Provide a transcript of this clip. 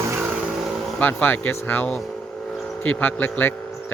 บ้านฝ้ายเกสต์เฮาส์ ที่พักเล็กๆ